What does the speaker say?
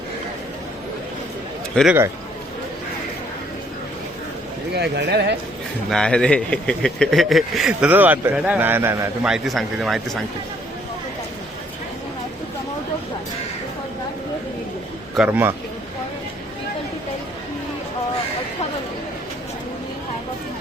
अरे काय? घड्याळ आहे. नाही रे, तसंच वाटतं. नाही नाही नाही, ते माहिती सांगते, ते माहिती सांगते. Come out of that. So for that we have made this. Karma. For people to tell की अच्छा बनवलं. You may have a.